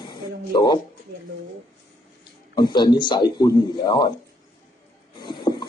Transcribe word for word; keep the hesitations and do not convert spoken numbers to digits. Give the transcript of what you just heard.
ไปโรงเรียน จบ เรียนรู้ มันเป็นนิสัยคุณอยู่แล้วอะ